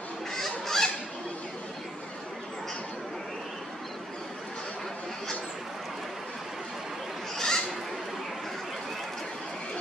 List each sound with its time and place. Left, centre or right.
0.3 s goose: centre
7.3 s goat: centre